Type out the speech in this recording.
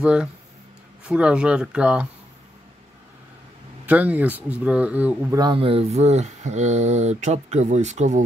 Furażerka. Ten jest ubrany w czapkę wojskową.